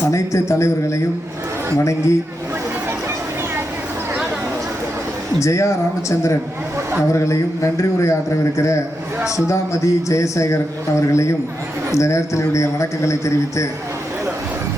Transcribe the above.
அனைத்து தலைவர்களையும் வணங்கி ஜெயா ராமச்சந்திரன் அவர்களையும் நன்றி உரையாற்றவிருக்கிற சுதாமதி ஜெயசேகர் அவர்களையும் இந்த நேரத்தில் என்னுடைய வணக்கங்களை தெரிவித்து.